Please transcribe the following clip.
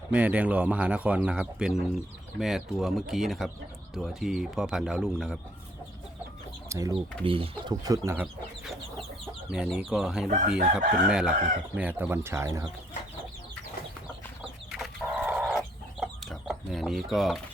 แม่แดงหล่อมหานครนะครับ เป็นแม่ตัวเมื่อกี้นะครับ ตัวที่พ่อพันธุ์ดาวรุ่งนะครับ ให้ลูกดีทุกชุดนะครับ แม่นี้ก็ให้ลูกดีนะครับ เป็นแม่หลักนะครับ แม่ตะวันฉายนะครับ ครับแม่นี้ก็